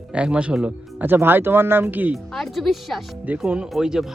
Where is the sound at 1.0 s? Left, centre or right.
Right.